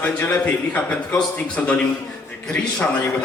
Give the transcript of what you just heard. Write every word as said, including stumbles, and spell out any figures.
Będzie lepiej. Michał Pentkowski, pseudonim Grisha, na niego.